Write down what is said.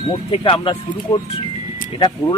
মোড় থেকে আমরা শুরু করছি। এটা।